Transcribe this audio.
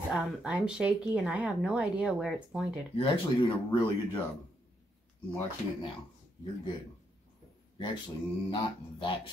I'm shaky and I have no idea where it's pointed. You're actually doing a really good job. I'm watching it now. You're good. You're actually not that